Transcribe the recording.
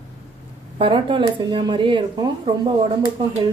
பரோட்டாவில் செஞ்ச மாதிரியே இருக்கும். ரொம்ப உடம்புக்கும் ஹெல்த்.